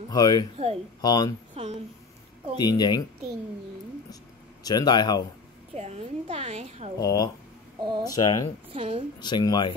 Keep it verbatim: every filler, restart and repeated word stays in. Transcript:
去去看看電影。電影。長大後，長大後，我我想想成為。